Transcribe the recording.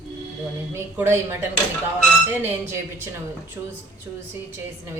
ఇదిగోండి, మీకు కూడా ఈ మటన్ కర్రీ కావాలంటే నేను చేపించిన చూసి చేసిన.